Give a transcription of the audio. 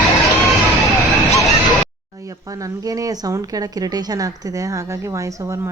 Ayyappa, ನನಗೇನೆ sound ಕೇಳೋಕೆ irritation ಆಗ್ತಿದೆ, ಹಾಗಾಗಿ ವಾಯ್ಸ್ ಓವರ್.